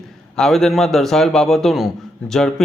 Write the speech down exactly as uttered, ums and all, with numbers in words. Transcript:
આવેદનમાં દર્શાવેલ બાબતોનું ઝડપી.